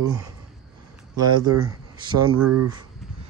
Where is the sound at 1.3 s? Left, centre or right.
Centre.